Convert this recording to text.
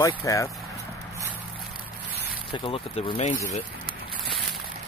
Bike path. Take a look at the remains of it.